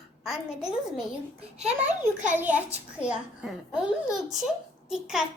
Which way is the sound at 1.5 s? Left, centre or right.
Right.